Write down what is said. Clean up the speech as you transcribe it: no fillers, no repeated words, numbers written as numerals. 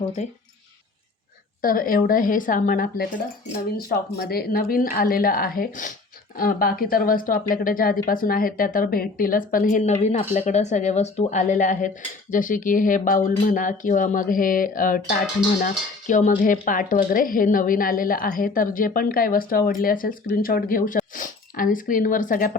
होते. तर एवढं हे सामान आपल्याकडं नवीन स्टॉकमध्ये नवीन आलेलं आहे. बाकी तर वस्तू आपल्याकडे ज्या आधीपासून आहेत त्या तर भेटतीलच, पण हे नवीन आपल्याकडं सगळ्या वस्तू आलेल्या आहेत. जसे की हे बाऊल म्हणा किंवा मग हे ताट म्हणा किंवा मग हे पाट वगैरे हे नवीन आलेलं आहे. तर जे पण काही वस्तू आवडली असेल स्क्रीनशॉट घेऊ आणि स्क्रीनवर सगळ्या.